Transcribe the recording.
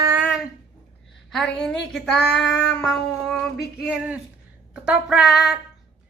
Hari ini kita mau bikin ketoprak.